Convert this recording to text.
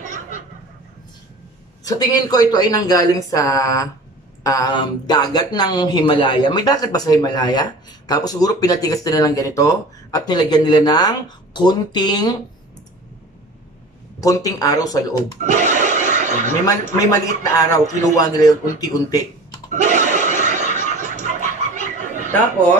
Sa tingin ko ito ay nanggaling sa dagat ng Himalaya. May dagat ba sa Himalaya? Tapos siguro pinatigas nila ng ganito at nilagyan nila ng konting araw sa loob. May maliit na araw, kinuha nila yun unti-unti. Tapos,